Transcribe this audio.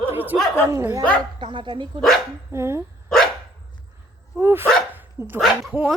তুই চুপ কর না। টানাটানি করিস। হ্যাঁ, উফ।